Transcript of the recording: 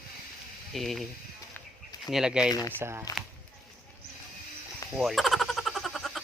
Eh, nilagay na sa wall.